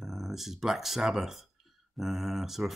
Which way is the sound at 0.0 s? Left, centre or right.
Centre.